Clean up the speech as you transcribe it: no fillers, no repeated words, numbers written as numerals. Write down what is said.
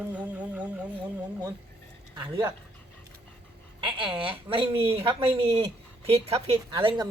หมุนหมุนหมุนหมุนหมุนหมุนหมุน อ่ะเลือก แอะแอะไม่มีครับไม่มีผิดครับผิดอ่ะเล่นกับ